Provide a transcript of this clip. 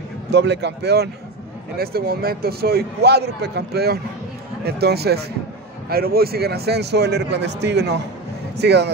Doble campeón. En este momento soy cuádruple campeón. Entonces, Aeroboy sigue en ascenso, el héroe clandestino sigue dando.